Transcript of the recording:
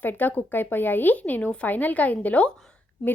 పర్ఫెక్ట్గా కుక్ అయిపోయాయి. నేను ఫైనల్గా ఇందులో